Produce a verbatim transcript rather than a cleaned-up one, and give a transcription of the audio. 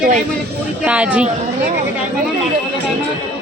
ताजी.